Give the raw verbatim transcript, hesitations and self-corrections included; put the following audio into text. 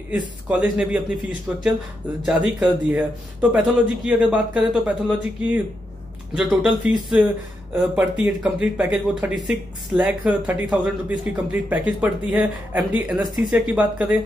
इस कॉलेज ने भी अपनी फीस स्ट्रक्चर जारी कर दी है। तो पैथोलॉजी की अगर बात करें तो पैथोलॉजी की जो टोटल फीस पड़ती है कंप्लीट पैकेज वो thirty six lakh thirty thousand rupees की कंप्लीट पैकेज पड़ती है। एमडी एनेस्थीसिया की बात करें।